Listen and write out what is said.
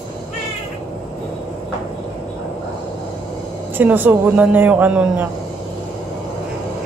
Sinusubo na niya yung ano niya.